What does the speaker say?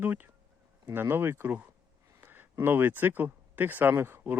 Йдуть на новий круг, новий цикл тих самих уроків.